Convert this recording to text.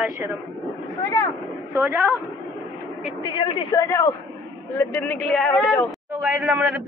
शर्म। सो जाओ, सो जाओ, इतनी जल्दी सो जाओ, दिन निकले आए, उठ जाओ। तो गाइस हमने।